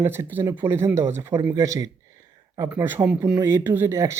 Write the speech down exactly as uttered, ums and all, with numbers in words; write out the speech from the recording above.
Set পিছনে polythene দেওয়া আছে, ফর্মিকা শিট। আপনার সম্পূর্ণ এ টু জেড এক।